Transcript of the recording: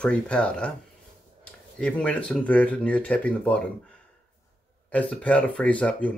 Free powder, even when it's inverted and you're tapping the bottom, as the powder frees up, you'll